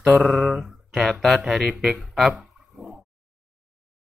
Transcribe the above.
Restore data dari backup.